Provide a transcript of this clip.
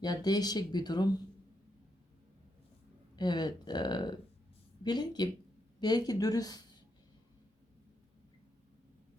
Ya değişik bir durum. Evet, bilin ki belki dürüst.